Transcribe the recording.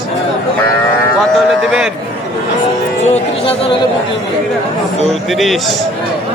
কত হলে দিবেন? 34,000 হলে বিক্রি হবে। 34।